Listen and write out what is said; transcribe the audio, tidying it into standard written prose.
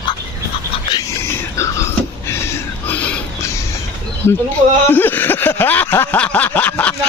Ano ba?